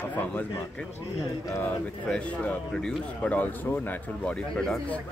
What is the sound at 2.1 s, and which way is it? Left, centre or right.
Speech, centre.